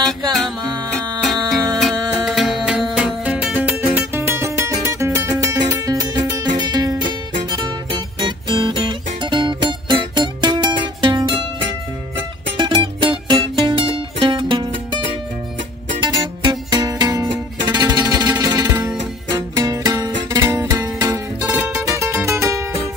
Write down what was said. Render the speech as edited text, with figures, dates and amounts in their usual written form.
Jamás.